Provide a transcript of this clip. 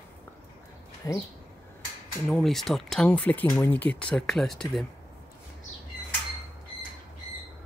Hey? They normally start tongue flicking when you get so close to them.